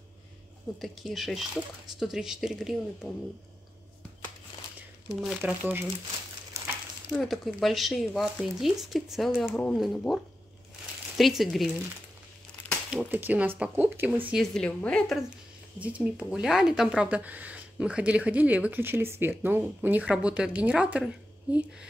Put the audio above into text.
Вот такие 6 штук. 134 гривны, по-моему. У Метро тоже. Ну и такие большие ватные диски. Целый огромный набор. 30 гривен. Вот такие у нас покупки. Мы съездили в Метро, с детьми погуляли. Там, правда, мы ходили-ходили и выключили свет. Но у них работают генераторы. И